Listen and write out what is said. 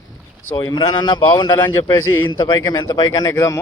So Imran అన్న బాగుండాలని చెప్పేసి ఇంత పైకి ఎంత పైకన్నా ఎక్కుదాము.